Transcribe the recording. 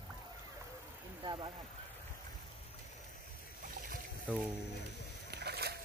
Indah banget. Tuh.